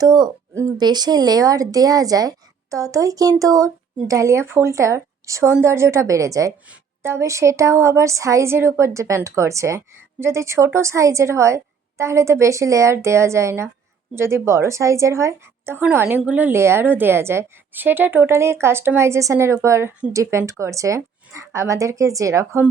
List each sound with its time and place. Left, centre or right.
0.0 s speech: centre